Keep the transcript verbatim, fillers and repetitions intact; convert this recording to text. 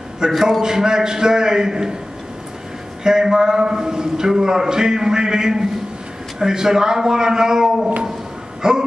The coach next day came out to a team meeting and he said, I want to know who